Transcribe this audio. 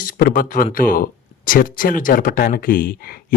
ప్రభుత్వంతో చర్చలు జరపటానికి.